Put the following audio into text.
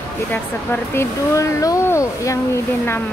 Tidak seperti dulu yang ini nama.